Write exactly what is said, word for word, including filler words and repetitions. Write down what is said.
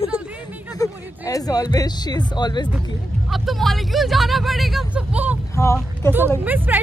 As always, she is always दुखी। अब तो मॉलिक्यूल जाना पड़ेगा हम सबको। हाँ, कैसा लगा?